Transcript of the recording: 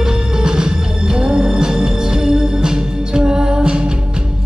I love to drive.